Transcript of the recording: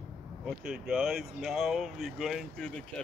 Okay guys, now we're going to the